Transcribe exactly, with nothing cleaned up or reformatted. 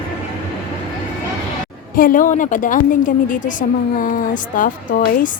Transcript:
Hello, napadaan din kami dito sa mga stuffed toys.